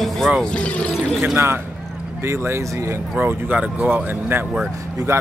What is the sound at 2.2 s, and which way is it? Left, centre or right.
Speech, right.